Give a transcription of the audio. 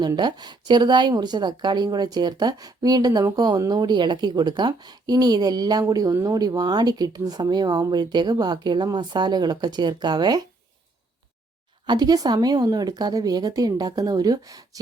ചെറുതായി മുറിച്ച തക്കാളിയും കൂടെ ചേർത്ത് വീണ്ടും നമുക്ക് ഒന്നുകൂടി ഇളക്കി കൊടുക്കാം. ഇനി ഇതെല്ലാം കൂടി ഒന്നുകൂടി വാടി കിട്ടുന്ന സമയമാകുമ്പോഴത്തേക്ക് ബാക്കിയുള്ള മസാലകളൊക്കെ ചേർക്കാവേ. അധിക സമയമൊന്നും എടുക്കാതെ വേഗത്തിൽ ഉണ്ടാക്കുന്ന ഒരു